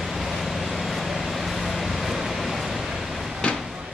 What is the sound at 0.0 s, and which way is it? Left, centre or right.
Vehicle, centre.